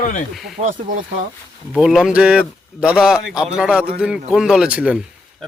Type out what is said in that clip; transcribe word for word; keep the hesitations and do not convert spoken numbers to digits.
বললাম যে দাদা, আপনারা এতদিন কোন দলে ছিলেন?